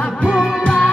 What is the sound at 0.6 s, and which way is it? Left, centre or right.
Music, left.